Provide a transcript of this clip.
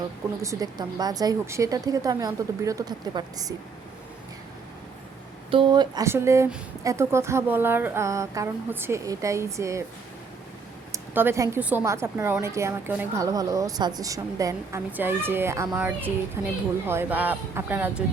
কোনো কিছু দেখতাম বা যাই হোক, সেটা থেকে তো আমি অন্তত বিরত থাকতে পারতেছি। তো আসলে এত কথা বলার কারণ হচ্ছে এটাই যে, তবে thank you so much, আপনারা অনেকে আমাকে অনেক ভালো ভালো সাজেশন দেন। আমি চাই যে আমার যে এখানে ভুল হয় বা আপনারা যদি